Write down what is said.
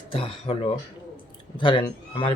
তা হলো, ধরেন আমার।